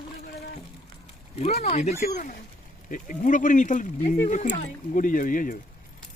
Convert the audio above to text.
এদেরকে গুঁড়ো করে নি, তাহলে এখন গড়িয়ে যাবে, ইয়ে যাবে।